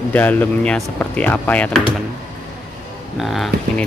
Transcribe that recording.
Dalamnya seperti apa ya teman-teman. Nah, ini.